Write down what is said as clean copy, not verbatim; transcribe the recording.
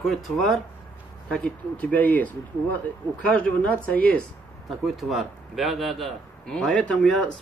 Такой тварь, как и у тебя есть. У каждого нация есть такой тварь. Да. Ну, Поэтому я.